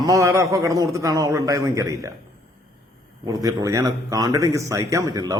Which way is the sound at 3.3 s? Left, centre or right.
Centre.